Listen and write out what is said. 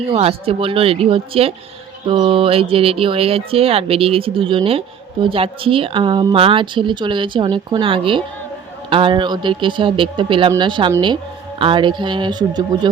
ও আসছে বললো, রেডি হচ্ছে। তো এই যে রেডি হয়ে গেছে আর বেরিয়ে গেছি দুজনে। তো যাচ্ছি, মা আর ছেলে চলে গেছে অনেকক্ষণ আগে, আর ওদেরকে সে দেখতে পেলাম না সামনে। আর এখানে সূর্য পুজো।